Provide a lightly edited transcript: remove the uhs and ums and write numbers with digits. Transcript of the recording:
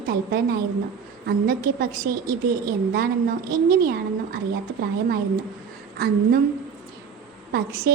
തൽപരനായിരുന്നു. അന്നൊക്കെ പക്ഷേ ഇത് എന്താണെന്നോ എങ്ങനെയാണെന്നോ അറിയാത്ത പ്രായമായിരുന്നു അന്നും. പക്ഷേ.